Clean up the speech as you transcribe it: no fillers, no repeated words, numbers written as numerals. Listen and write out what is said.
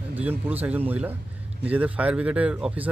দুজন পুরুষ, একজন মহিলা, নিজেদের ফায়ার ব্রিগেডের অফিসার।